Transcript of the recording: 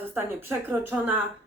Zostanie przekroczona.